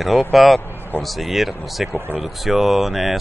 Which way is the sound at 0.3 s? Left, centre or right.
Centre.